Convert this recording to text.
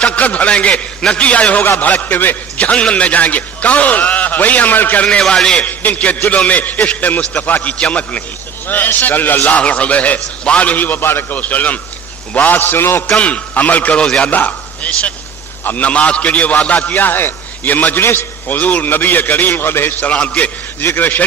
टक्कर भरेंगे, नतीजा होगा भड़कते हुए जहन्नुम में जाएंगे। कौन? वही अमल करने वाले जिनके दिलों में इश्क मुस्तफ़ा की चमक नहीं। सल्लल्लाहु अलैहि वबारक वसल्लम। बात सुनो कम, अमल करो ज्यादा। अब नमाज के लिए वादा किया है, ये मजलिस हुजूर नबी करीम अलैहिस्सलाम के जिक्र।